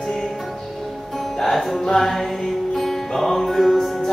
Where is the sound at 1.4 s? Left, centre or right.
Centre.